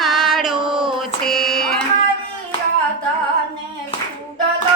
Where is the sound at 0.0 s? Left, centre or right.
Centre.